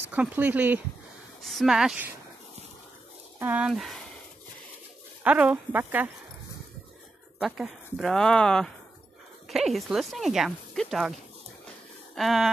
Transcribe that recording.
Completely smashed. And Arro, backa. Backa. Bra. Okay, he's listening again. Good dog.